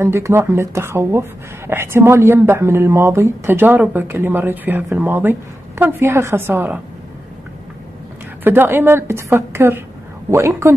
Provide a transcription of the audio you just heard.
عندك نوع من التخوف، احتمال ينبع من الماضي، تجاربك اللي مريت فيها في الماضي كان فيها خسارة، فدائما تفكر وإن كنت.